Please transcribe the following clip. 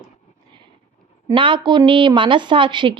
నాకు నీ మనస్సాక్షికి.